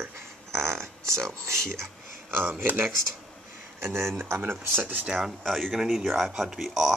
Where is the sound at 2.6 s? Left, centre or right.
Right.